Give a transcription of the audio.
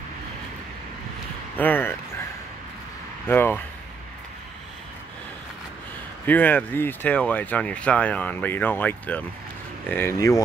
Alright, so if you have these taillights on your Scion but you don't like them and you